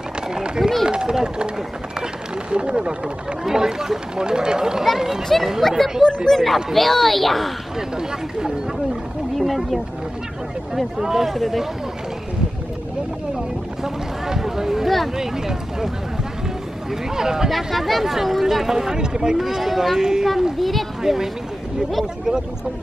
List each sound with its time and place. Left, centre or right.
0.3 s run: centre
0.8 s speech: centre
2.5 s speech: centre
9.4 s speech: centre
14.2 s speech: centre
17.1 s speech: centre
17.5 s speech: centre